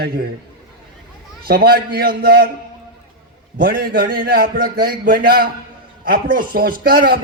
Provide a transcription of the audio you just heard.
જોઈએ. સમાજની અંદર ભણી ગણીને આપણે કંઈક બન્યા, આપણો સંસ્કાર.